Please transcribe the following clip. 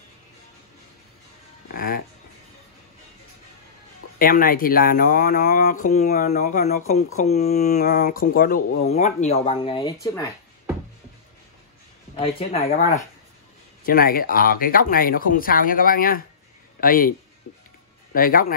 Đấy. Em này thì là nó không có độ ngót nhiều bằng cái chiếc này. Đây chiếc này các bác này. Chiếc này ở cái góc này nó không sao nhé các bác nhá. Đây góc này.